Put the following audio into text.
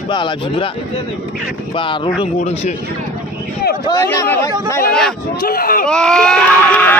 बाला बिगुरा बार'दों गदोंसो।